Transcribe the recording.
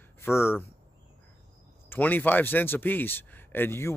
for 25 cents a piece, and you